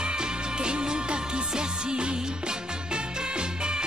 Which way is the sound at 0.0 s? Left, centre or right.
Right.